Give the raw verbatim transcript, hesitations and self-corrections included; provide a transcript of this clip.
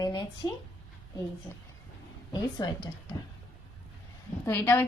এনেছি এই যে এই সোয়েটারটা, তো এটাও।